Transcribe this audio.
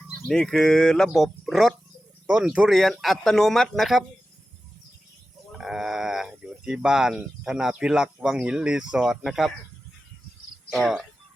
นี่คือระบบรถต้นทุเรียนอัตโนมัตินะครับ อยู่ที่บ้านธนาภิรักษ์วังหินรีสอร์ทนะครับ ก็